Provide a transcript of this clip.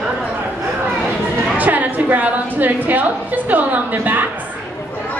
Try not to grab onto their tail, just go along their backs.